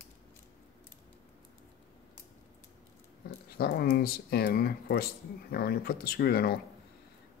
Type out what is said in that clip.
So that one's in. Of course, when you put the screws in, it'll